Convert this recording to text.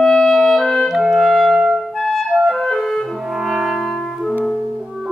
(no speech)